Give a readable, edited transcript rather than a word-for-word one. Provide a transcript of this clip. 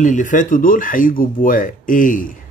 اللي فاتوا دول هيجوا ب و et.